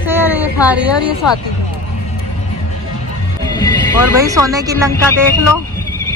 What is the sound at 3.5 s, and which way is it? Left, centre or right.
Music, centre.